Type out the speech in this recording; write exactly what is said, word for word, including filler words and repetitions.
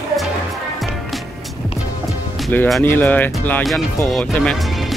เรือนี่เลยลายันโฟใช่ไหม